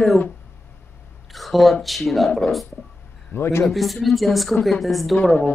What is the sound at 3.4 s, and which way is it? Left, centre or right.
Speech, left.